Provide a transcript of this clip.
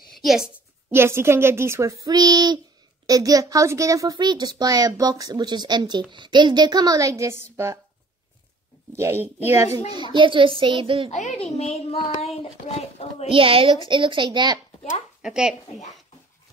Yes, you can get these for free. How to get them for free? Just buy a box which is empty. They come out like this, but yeah, you have to assemble. I already made mine right over here. It looks like that. Yeah. Okay. Yeah.